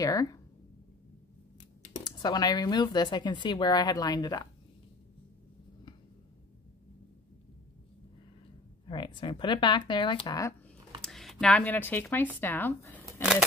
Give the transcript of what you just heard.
Here. So when I remove this, I can see where I had lined it up. All right, so I'm gonna put it back there like that. Now I'm gonna take my stamp, and this